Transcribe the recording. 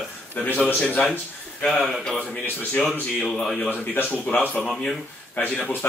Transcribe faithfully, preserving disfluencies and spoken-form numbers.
De més de dos-cents anys, que, que les administracions i, la, i les entitats culturals com Òmnium que hagin apostat.